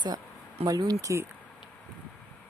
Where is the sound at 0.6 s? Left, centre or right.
Right.